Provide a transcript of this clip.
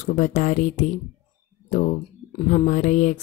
उसको बता रही थी। तो हमारा ये।